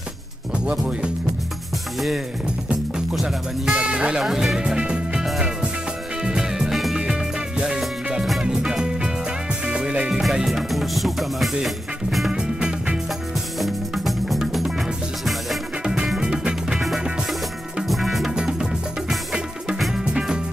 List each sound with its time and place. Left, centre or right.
0.7 s speech: centre
2.0 s speech: centre
3.7 s speech: centre
4.2 s speech: centre
4.6 s music: centre
6.2 s music: centre
10.3 s speech: centre
11.6 s music: centre
12.3 s music: centre
13.6 s music: centre
15.8 s music: centre
17.8 s music: centre